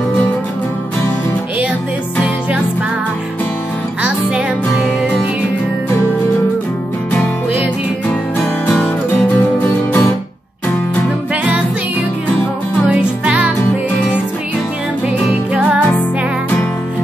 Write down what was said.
If this is your spot, I'll stand with you, with you. The best that you can hope for is you find a place where you can make your stand.